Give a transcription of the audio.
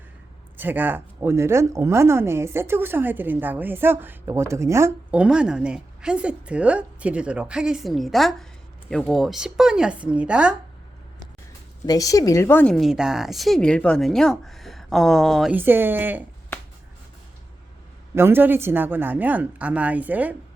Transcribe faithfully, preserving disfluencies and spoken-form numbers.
제가 오늘은 오만 원에 세트 구성해 드린다고 해서 요것도 그냥 오만 원에 한 세트 드리도록 하겠습니다. 요거 십 번이었습니다. 네, 십일 번입니다. 십일 번은요. 어, 이제 명절이 지나고 나면 아마 이제